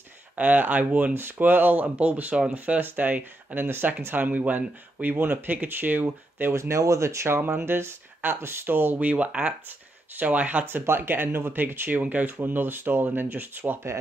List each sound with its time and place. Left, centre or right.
0.4 s speech: right
1.1 s speech: right
3.6 s speech: right
6.5 s speech: right
7.4 s speech: right
9.0 s speech: right
9.3 s speech: centre
10.1 s speech: right
10.6 s speech: right
12.0 s speech: right
12.4 s speech: right